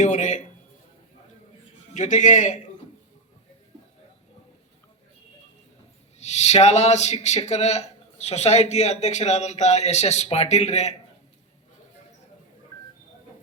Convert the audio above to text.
ಅವರೇ, ಜೊತೆಗೆ ಶಾಲಾ ಶಿಕ್ಷಕರ ಸೊಸೈಟಿಯ ಅಧ್ಯಕ್ಷರಾದಂಥ ಎಸ್.ಎಸ್. ಪಾಟೀಲ್ರೇ.